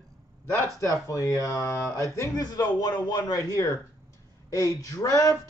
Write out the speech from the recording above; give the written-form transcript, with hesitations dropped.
That's definitely, I think this is a 101 right here. A draft